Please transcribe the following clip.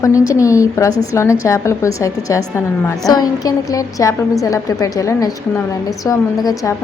అప్పటి నుంచి నేను ఈ ప్రాసెస్లోనే చేపల పులుసు అయితే చేస్తానన్నమాట. సో ఇంకెందుకు లేట్, చేపల పులుసు ఎలా ప్రిపేర్ చేయాలో నేర్చుకుందాం రండి. సో ముందుగా చేప